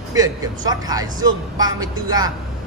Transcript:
Biển kiểm soát Hải Dương 34A.